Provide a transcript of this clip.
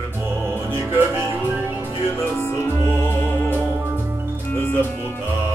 Гармоника вьюге назло заплутала.